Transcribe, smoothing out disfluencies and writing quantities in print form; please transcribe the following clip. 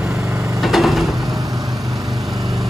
(no speech)